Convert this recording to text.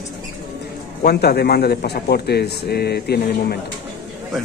¿Cuánta demanda de pasaportes tiene de momento? Bueno,